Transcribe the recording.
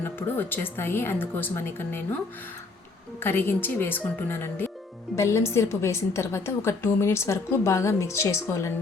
ఉన్నప్పుడు వచ్చేస్తాయి. అందుకోసమని ఇక్కడ నేను కరిగించి వేసుకుంటున్నానండి. బెల్లం సిరప్ వేసిన తర్వాత ఒక 2 మినిట్స్ వరకు బాగా మిక్స్ చేసుకోవాలండి.